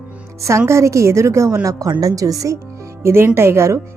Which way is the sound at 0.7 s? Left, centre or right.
Right.